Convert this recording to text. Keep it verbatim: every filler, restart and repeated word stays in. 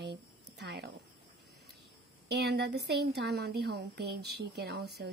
Title. And at the same time, on the home page, you can also